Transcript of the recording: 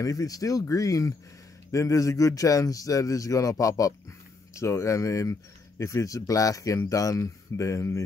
And if it's still green, then there's a good chance that it's gonna pop up. So, and then if it's black and done, then